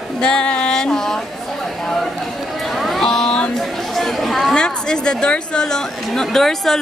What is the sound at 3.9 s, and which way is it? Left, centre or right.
A woman's voice, centre.